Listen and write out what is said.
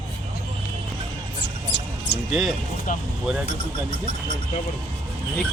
उनके बोरिया के कुछ जानी के।